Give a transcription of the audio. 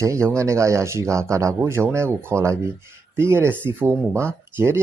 ချိန်ရုံးခန်းထဲကအရာရှိကကာတာကိုရုံးထဲကိုခေါ်လိုက်ပြီးပြီးခဲ့တဲ့ C4 မှုမှာရဲတ